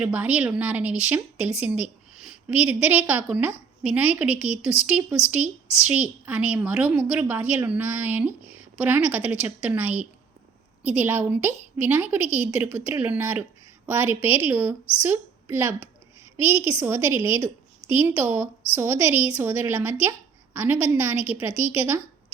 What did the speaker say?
భార్యలున్నారనే విషయం తెలిసిందే. వీరిద్దరే కాకుండా వినాయకుడికి తుష్టి, పుష్టి, శ్రీ అనే మరో ముగ్గురు భార్యలున్నాయని పురాణ కథలు చెప్తున్నాయి. ఇదిలా ఉంటే వినాయకుడికి ఇద్దరు పుత్రులున్నారు. వారి పేర్లు సుబ్, లబ్. వీరికి సోదరి లేదు. దీంతో సోదరి సోదరుల మధ్య అనుబంధానికి ప్రతీకగా.